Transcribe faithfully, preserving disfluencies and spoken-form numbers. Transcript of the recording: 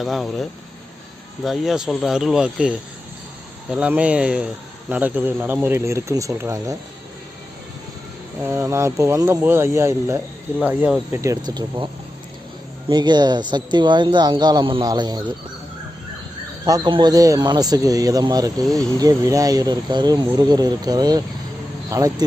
தான் அவர். இந்த ஐயா சொல்கிற அருள்வாக்கு எல்லாமே நடக்குது, நடைமுறையில் இருக்குதுன்னு சொல்கிறாங்க. நான் இப்போ வந்தபோது ஐயா இல்லை, இல்லை ஐயாவை பேட்டி எடுத்துகிட்ருப்போம். மிக சக்தி வாய்ந்த அங்காளம்மன் ஆலயம் இது. பார்க்கும்போதே மனசுக்கு இதமாக இருக்குது. இங்கே விநாயகர் இருக்கார், முருகர் இருக்கார், அனைத்து.